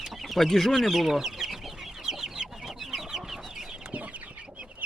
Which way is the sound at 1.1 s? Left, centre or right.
Centre.